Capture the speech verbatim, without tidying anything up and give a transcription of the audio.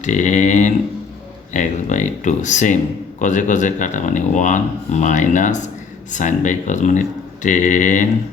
Tan x by two same কসে কসে কাটা মানে one minus sine by cos মানে ten.